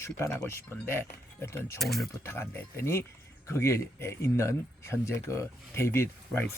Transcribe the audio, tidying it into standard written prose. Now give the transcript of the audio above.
출판하고 싶은데 어떤 조언을 부탁한다 했더니 거기에 있는 현재 그 데이비드 라이트.